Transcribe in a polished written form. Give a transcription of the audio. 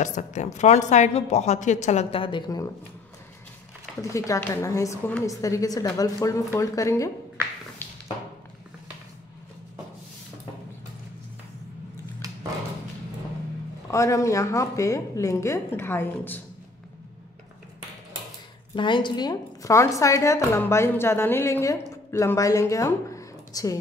कर सकते हैं। फ्रंट साइड में बहुत ही अच्छा लगता है देखने में। तो देखिए क्या करना है, इसको हम इस तरीके से डबल फोल्ड में फोल्ड करेंगे। और हम यहाँ पे लेंगे 2.5 इंच, 2.5 इंच लिए। फ्रंट साइड है तो लंबाई हम ज़्यादा नहीं लेंगे, लंबाई लेंगे हम 6।